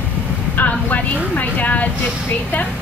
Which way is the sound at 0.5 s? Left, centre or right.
Left.